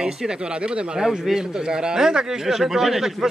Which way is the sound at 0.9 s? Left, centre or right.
Centre.